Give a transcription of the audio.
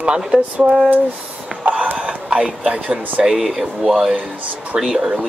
Month this was? I couldn't say. It was pretty early.